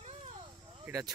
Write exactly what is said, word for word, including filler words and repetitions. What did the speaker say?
ଏଇଟା।